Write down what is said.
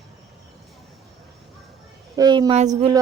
এই মাছগুলো।